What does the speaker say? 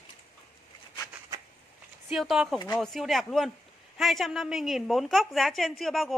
Siêu to khổng lồ, siêu đẹp luôn. 250.000 4 cốc, giá trên chưa bao gồm.